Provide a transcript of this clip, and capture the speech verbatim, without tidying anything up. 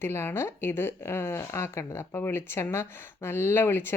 ത്തിലാണ് ഇത് ആക്കേണ്ടത്. അപ്പോൾ വെളിച്ചെണ്ണ, നല്ല വെളിച്ചെണ്ണ.